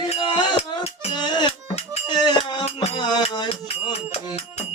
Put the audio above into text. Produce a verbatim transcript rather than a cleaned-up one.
আছে আমায় সখী।